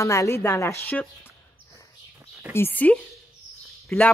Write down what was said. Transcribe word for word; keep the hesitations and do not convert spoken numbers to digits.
Aller dans la chute ici. Puis là,